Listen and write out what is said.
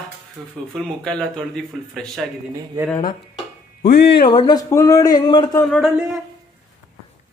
Full ಮುಖ ಎಲ್ಲ ತೊಳೆದು ಫುಲ್ ಫ್ರೆಶ್ ಆಗಿದ್ದೀನಿ. ಏನಣ್ಣ? ಉಯ್, ನಮ್ಮ ಸ್ಪೂನ್ ನೋಡಿ ಹೆಂಗ್ ಮಾಡ್ತಾವ ನೋಡಲ್ಲಿ.